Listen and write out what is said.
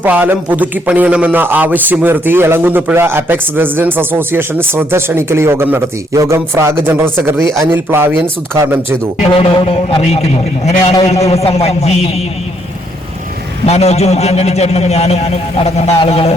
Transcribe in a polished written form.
പാലം പുതുക്കി പണിയണമെന്ന ആവശ്യമുയർത്തി Elankunnapuzha apex residence association ശ്രദ്ധ ക്ഷണിക്കൽ യോഗം നടത്തി. യോഗം frog general secretary Anil പ്ലാവിയൻസ് ഉദ്ഘാടനം ചെയ്തു. നിങ്ങളോട് അറിയിക്കുന്നു. അങ്ങനെയാണ് ഒരു ദിവസം വഞ്ചിയിൽ മനോജും ആന്റണി ചേട്ടനും ഞാനും അടങ്ങുന്ന ആളുകൾ.